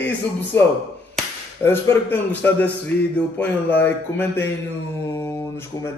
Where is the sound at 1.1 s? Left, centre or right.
Centre.